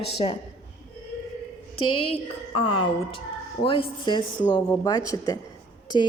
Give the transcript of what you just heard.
Take out. Ось це слово, бачите?